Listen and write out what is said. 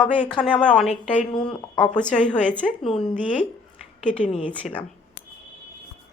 তবে এখানে আমার অনেকটাই নুন অপচয় হয়েছে, নুন দিয়েই কেটে নিয়েছিলাম।